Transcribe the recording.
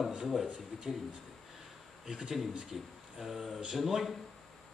Называется Екатерининский. Женой.